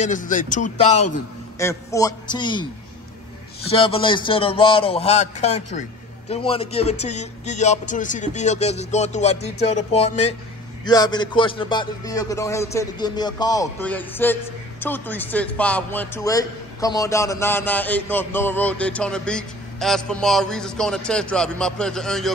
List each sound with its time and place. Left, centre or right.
0.0 s speech: centre
3.7 s a man's voice: centre